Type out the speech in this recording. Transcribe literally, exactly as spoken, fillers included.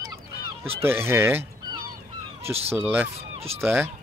This bit here, just to the left, just there.